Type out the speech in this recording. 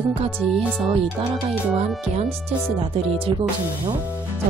지금까지 해서 이 따라가이드와 함께한 시체스 나들이 즐거우셨나요?